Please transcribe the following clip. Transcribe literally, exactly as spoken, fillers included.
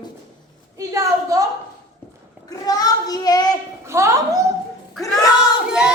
I dał go? Krowie! Komu? Krowie!